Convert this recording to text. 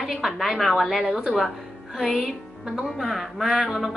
ที่ขวัญได้มาวันแรกแล้วรู้สึกว่าเฮ้ยมันต้องหนามากแล้วมัน